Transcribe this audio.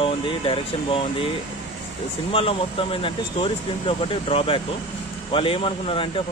బాగుంది, డైరెక్షన్ బాగుంది. సినిమాలో మొత్తం ఏంటంటే story, screen play ఒకటి డ్రాబ్యాక్. వాళ్ళు ఏమనుకున్నారంటే ఒక